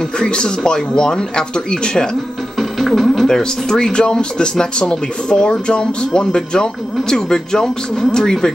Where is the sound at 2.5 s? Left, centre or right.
Centre.